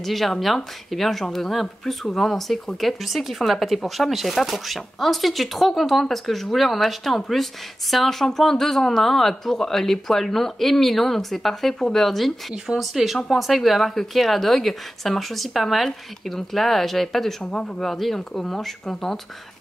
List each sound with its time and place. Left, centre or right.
0.0 s speech: centre
17.4 s speech: centre
17.8 s speech: centre